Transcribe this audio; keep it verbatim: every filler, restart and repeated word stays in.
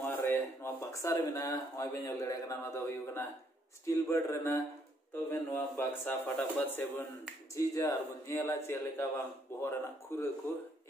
रे नोआ बक्सा रे मेना नोआ बे नेल दाड़ेया कना नोआ दो हुयुग कना स्टील बर्ड रेना। तबे नोआ बक्सा फटाफट से बन झीजा और बन नेला चेद लेका बांग बोहो रेना खुरे को।